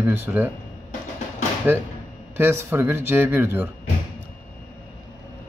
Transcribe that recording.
Bir süre ve P01 C1 diyor.